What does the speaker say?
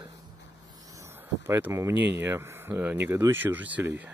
Поэтому мнение негодующих жителей.